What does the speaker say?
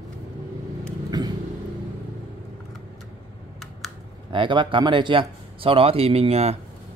Đấy, các bác cắm vào đây cho em. Sau đó thì mình